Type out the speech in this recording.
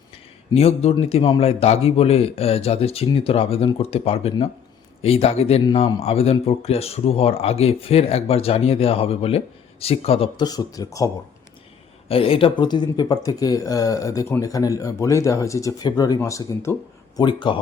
নিয়োগ দুর্নীতি মামলায় দাগি বলে যাদের চিহ্নিতরা আবেদন করতে পারবেন না। এই দাগিদের নাম আবেদন প্রক্রিয়া শুরু হওয়ার আগে ফের একবার জানিয়ে দেওয়া হবে বলে শিক্ষা দপ্তর সূত্রে খবর। এটা প্রতিদিন পেপার থেকে দেখুন, এখানে বলেই দেওয়া হয়েছে যে ফেব্রুয়ারি মাসে কিন্তু পরীক্ষা হবে।